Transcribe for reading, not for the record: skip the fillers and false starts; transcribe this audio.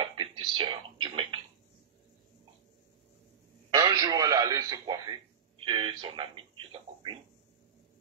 La petite sœur du mec. Un jour, elle est allée se coiffer chez son amie, chez sa copine.